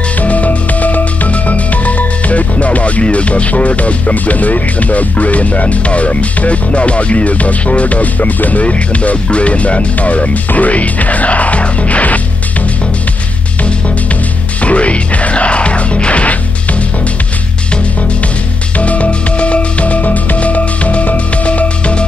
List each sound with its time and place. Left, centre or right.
0.2 s music: left
14.6 s music: left
18.8 s music: left